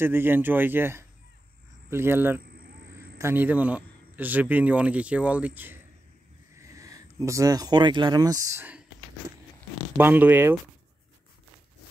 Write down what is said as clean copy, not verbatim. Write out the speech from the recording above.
Degan joyga bilganlar taniydi, mana Jibin yoniga kelib oldik. Bizni xo'raklarimiz Banduel.